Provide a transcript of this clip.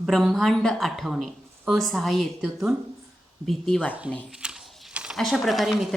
ब्रह्मांड आठवणे, असहाय्यतेतून भीती वाटणे. अशा प्रकारे मित्र.